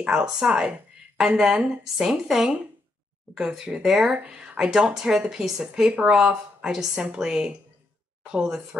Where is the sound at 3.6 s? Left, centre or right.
Centre.